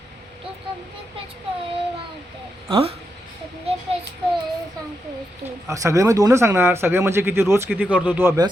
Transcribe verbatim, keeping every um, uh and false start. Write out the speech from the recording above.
तू सगळे पेज करायला माहिती. हां. सगळे पेज करायला सांगतोस तू. सगळे म्हणजे दोनच सांगणार. सगळे म्हणजे किती? रोज किती करतो तू अभ्यास?